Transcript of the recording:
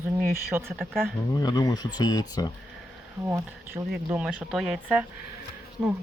Розумію, що це таке. Ну, я думаю, що це яйце. От, чоловік думає, що то яйце. Ну,